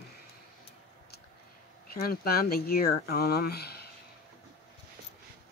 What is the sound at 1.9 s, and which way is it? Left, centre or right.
Speech, left.